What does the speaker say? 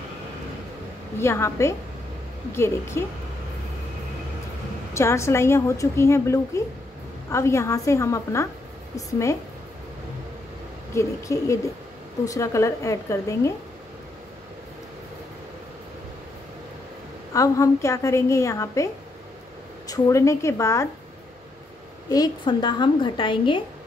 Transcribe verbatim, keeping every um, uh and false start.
यहाँ पे ये देखिए चार सिलाइयाँ हो चुकी हैं ब्लू की। अब यहाँ से हम अपना इसमें ये देखिए ये दूसरा कलर ऐड कर देंगे। अब हम क्या करेंगे, यहाँ पे छोड़ने के बाद एक फंदा हम घटाएंगे।